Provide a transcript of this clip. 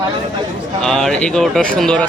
আর এই গরুটা সুন্দর।